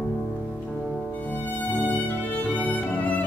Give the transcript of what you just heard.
(no speech)